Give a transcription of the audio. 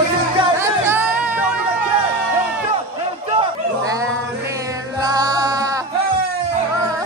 Let's go!